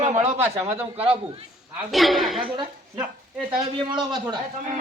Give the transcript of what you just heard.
મળો પાછા, આમાં તમે કરો આવજો થોડા, થોડા. એ તમે બે મળો પા થોડા.